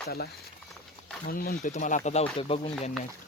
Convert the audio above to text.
चला, म्हणून म्हणतोय तुम्हाला आता धावतोय, बघून घ्या नीट.